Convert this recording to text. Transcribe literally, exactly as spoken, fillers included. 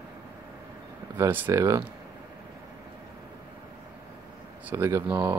Very stable. So they give no.